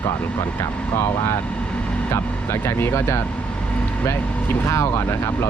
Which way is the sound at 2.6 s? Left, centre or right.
Left.